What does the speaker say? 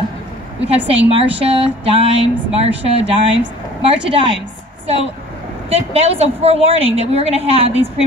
We kept saying Marsha, Dimes, Marsha, Dimes, March of Dimes. So that was a forewarning that we were going to have these